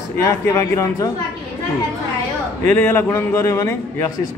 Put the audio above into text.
यहाँ के बाँकी रहन्छ? यसले यसलाई गुणन गर्यो भने एक्स।